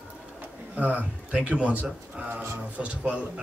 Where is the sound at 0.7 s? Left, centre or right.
Right.